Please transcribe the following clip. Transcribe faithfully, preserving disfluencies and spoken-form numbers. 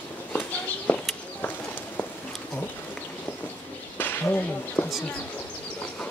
哦，哦，开心。